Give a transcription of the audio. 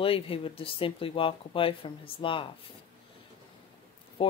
Believe he would just simply walk away from his life.